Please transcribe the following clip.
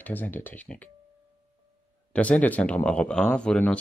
Der Sendetechnik. Das Sendezentrum Europe 1 wurde